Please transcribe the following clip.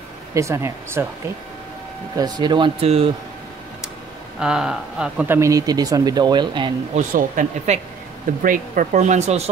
This one here. So okay, because you don't want to contaminate this one with the oil, and also can affect the brake performance also.